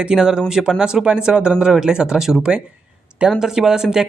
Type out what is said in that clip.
3250 रुपये आणि सर्वात दर भेटले 1700 रुपये. त्यानंतरची बाजार समिती आहे.